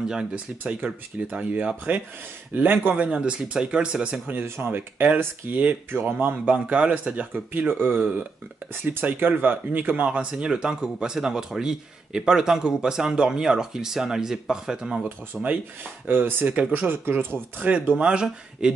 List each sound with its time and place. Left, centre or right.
0.1 s speech: centre
3.1 s speech: centre
4.3 s speech: right; by 15.0 s centre
15.3 s speech: centre
16.1 s speech: right; by 18.7 s centre